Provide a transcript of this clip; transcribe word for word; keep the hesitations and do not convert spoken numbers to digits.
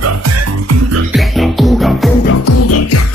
(no speech)